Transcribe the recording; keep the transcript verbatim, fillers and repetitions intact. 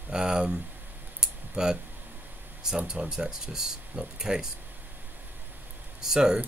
Um, but sometimes that's just not the case. So.